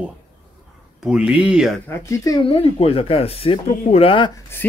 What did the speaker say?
Polia. Aqui tem um monte de coisa, cara. Se você procurar, se